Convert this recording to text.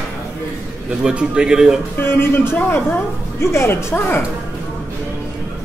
That's what you think it is? You ain't even try, bro. You gotta try.